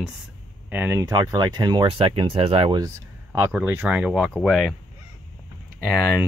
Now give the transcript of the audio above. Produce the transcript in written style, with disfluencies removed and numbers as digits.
And then he talked for like 10 more seconds as I was awkwardly trying to walk away. And